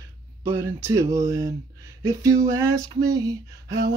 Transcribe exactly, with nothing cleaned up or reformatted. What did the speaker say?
But until then, if you ask me how